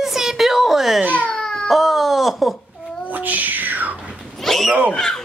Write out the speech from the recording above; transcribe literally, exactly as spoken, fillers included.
Is he doing? Oh. Oh no.